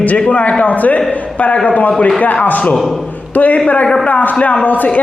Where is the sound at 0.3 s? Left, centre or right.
Left.